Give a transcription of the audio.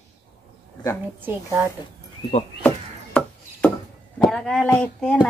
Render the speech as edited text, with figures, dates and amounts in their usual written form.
మిర్చి ఘాటు. మిరగాయలు అయితే.